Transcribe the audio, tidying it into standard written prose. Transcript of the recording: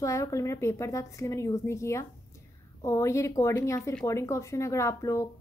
आया और कल मेरा पेपर था तो इसलिए मैंने यूज़ नहीं किया। और ये रिकॉर्डिंग, यहाँ से रिकॉर्डिंग का ऑप्शन है, अगर आप लोग।